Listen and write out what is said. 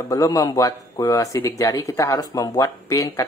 Sebelum membuat sidik jari, kita harus membuat PIN.